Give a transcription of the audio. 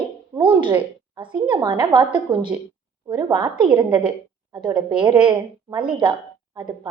3. அசிங்கமான வாத்துக்குஞ்சு. ஒரு வாத்து இருந்தது. அதோட பேரு மல்லிகா. அது.